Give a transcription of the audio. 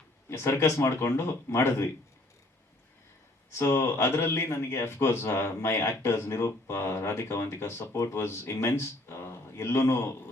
Circus ಮಾಡಿಕೊಂಡು ಮಾಡಿದ್ವಿ. So ಅದರಲ್ಲಿ ನನಗೆ of course my actors Niroop, Radhika, Avantika support was immense. ಎಲ್ಲೂ.